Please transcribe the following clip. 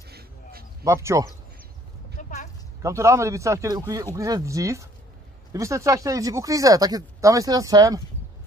Babčo. Kam to dáme, kdyby třeba chtěli uklízet dřív? Kdybyste třeba chtěli dřív uklízet, tak tam jste sem.